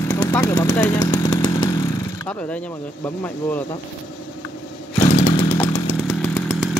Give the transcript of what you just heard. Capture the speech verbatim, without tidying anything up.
Công tắc là bấm đây nha. Tắt ở đây nha mọi người, bấm mạnh vô là tắt.